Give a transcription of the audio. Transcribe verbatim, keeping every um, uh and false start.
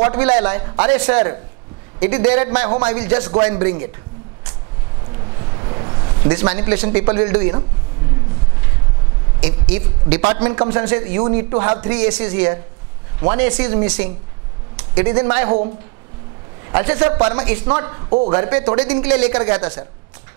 What will I lie? Arey sir, it is there at my home, I will just go and bring it. This manipulation people will do, you know. If, if department comes and says, you need to have three A Cs here, one A C is missing, it is in my home. I'll say, sir, perma, it's not, oh, घर पे थोड़े दिन के लिए लेकर गया था sir.